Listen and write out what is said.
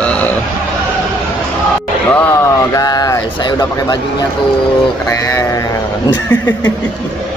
Oh guys, saya udah pakai bajunya tuh, keren.